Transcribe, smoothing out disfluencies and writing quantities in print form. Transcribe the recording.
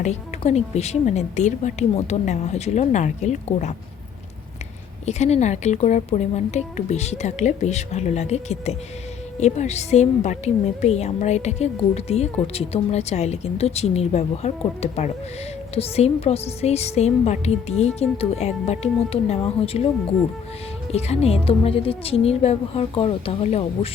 একটুখানি বেশি, মানে 1.5 বাটি মতো নেওয়া হয়েছিল নারকেল কোড়া। এখানে নারকেল কোড়ার পরিমাণটা একটু বেশি থাকলে বেশ ভালো লাগে খেতে। এবার সেম বাটি মেপেই আমরা এটাকে গুড় দিয়ে করছি, তোমরা চাইলে কিন্তু চিনির ব্যবহার করতে পারো। তো সেম প্রসেসেই সেম বাটি দিয়েই কিন্তু এক বাটি মতো নেওয়া হয়েছিল গুড়। এখানে তোমরা যদি চিনির ব্যবহার করো তাহলে অবশ্যই।